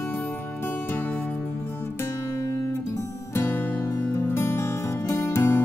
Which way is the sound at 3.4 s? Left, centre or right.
Left.